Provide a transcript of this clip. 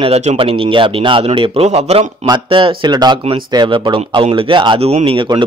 ஏதாச்சும் பண்ணியிருந்தீங்க அப்படின்னா அதனுடைய ப்ரூஃப், அப்புறம் மற்ற சில டாக்குமெண்ட்ஸ் தேவைப்படும் அவங்களுக்கு, அதுவும் நீங்கள் கொண்டு